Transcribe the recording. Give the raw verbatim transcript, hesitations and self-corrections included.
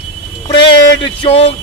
Parade Chowk.